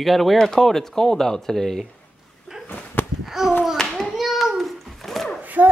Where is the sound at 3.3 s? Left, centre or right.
Centre.